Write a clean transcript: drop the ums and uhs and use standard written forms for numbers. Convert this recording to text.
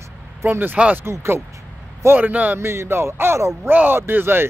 from this high school coach. $49 million. I'd have robbed his ass.